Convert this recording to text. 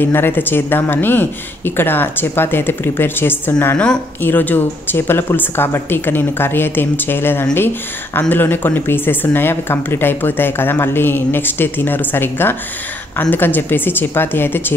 Dinner అయితే చేద్దామని ఇక్కడ చపాతీ అయితే ప్రిపేర్ చేస్తున్నాను. ఈరోజు చేపల పులుసు కాబట్టి ఇక నేను కర్రీ అయితే ఏం చేయలేదండి. అందులోనే కొన్ని పీసెస్ ఉన్నాయి, అవి కంప్లీట్ అయిపోతాయి కదా, మళ్ళీ నెక్స్ట్ డే తినరు సరిగ్గా, అందుకని చెప్పేసి చపాతీ అయితే.